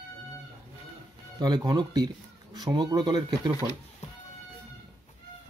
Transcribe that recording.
তাহলে ঘনকটির সমগ্র তলের ক্ষেত্রফল।